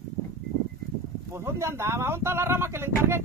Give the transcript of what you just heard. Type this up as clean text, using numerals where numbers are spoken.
Pues ¿dónde andaba? ¿Dónde está la rama que le encargué?